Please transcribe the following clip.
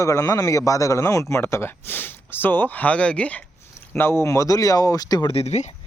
ನಮಗೆ ಬಾಧೆಗಳನ್ನು ಉಂಟು ಮಾಡ್ತವೆ. ಸೊ ಹಾಗಾಗಿ ನಾವು ಮೊದಲು ಯಾವ ಔಷಧಿ ಹೊಡೆದಿದ್ವಿ.